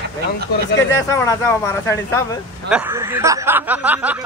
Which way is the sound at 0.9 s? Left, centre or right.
Centre.